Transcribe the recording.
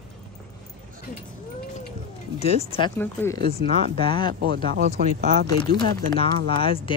This technically is not bad for $1.25. They do have the 9 Lives.